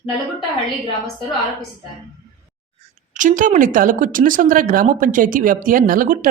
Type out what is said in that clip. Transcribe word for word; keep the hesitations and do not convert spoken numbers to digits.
ನಲಗುಟ್ಟಹಳ್ಳಿ ಗ್ರಾಮಸ್ಥರು ಆರೋಪಿಸಿದ್ದಾರೆ. ಚಿಂತಾಮಣಿ ತಾಲೂಕು ಚಿನ್ನಸಂದ್ರ ಗ್ರಾಮ ಪಂಚಾಯಿತಿ ವ್ಯಾಪ್ತಿಯ ನಲಗುಟ್ಟ.